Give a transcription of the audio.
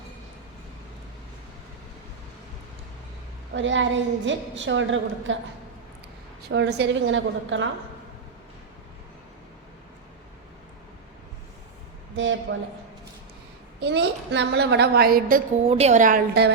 ഒരു 1/2 inch shoulder കൊടുക്കുക. Shoulder ചെരിവ് ഇങ്ങനെ കൊടുക്കണം, ഇതേപോലെ. ഇനി നമ്മളിവിടെ വൈഡ് കൂടിയ ഒരാളുടെ